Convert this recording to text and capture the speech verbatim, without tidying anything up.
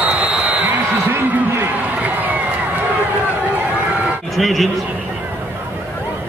Pass is incomplete. The Trojans.